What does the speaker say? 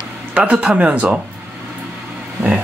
따뜻하면서, 예,